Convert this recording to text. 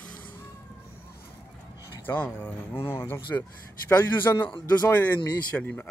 Putain, non, non, donc j'ai perdu 2 ans et demi ici à Lima.